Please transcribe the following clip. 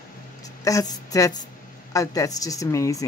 That's just amazing.